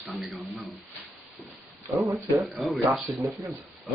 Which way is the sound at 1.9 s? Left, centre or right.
Right.